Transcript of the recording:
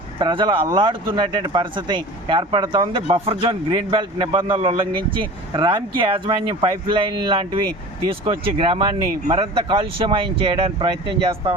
ప్రజలు అల్లాడుతున్నటువంటి పరిస్థితి ఏర్పడుతోంది. Buffer zone green belt నిబంధనలు ఉల్లంఘించి రామ్కీ యాజమాన్యం పైప్ లైన్ లాంటివి తీసుకొచ్చి గ్రామాన్ని మరింత కాలుష్యమయం చేయడానికి ప్రయత్నం చేస్తూ.